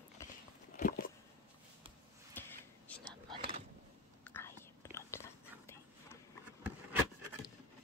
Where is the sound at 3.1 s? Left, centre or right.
Centre.